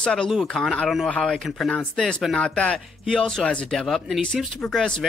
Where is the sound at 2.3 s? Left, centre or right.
Left.